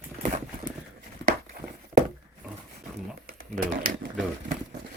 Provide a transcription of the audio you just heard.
아, 잠깐만. 내가.